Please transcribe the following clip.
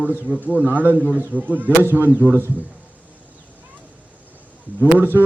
ಜೋಡಿಸ್ಬೇಕು, ನಾಡನ್ನು ಜೋಡಿಸ್ಬೇಕು, ದೇಶವನ್ನು ಜೋಡಿಸ್ಬೇಕು. ಜೋಡಿಸುವ.